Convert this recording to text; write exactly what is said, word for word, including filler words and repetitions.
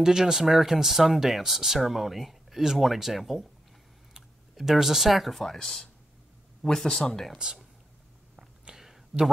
Indigenous American Sundance ceremony is one example. There's a sacrifice with the Sundance. The